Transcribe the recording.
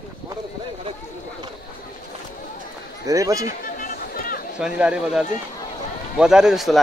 धेरै पछि शनिबारे बजार चाहिँ बजारै जस्तो लाग्यो।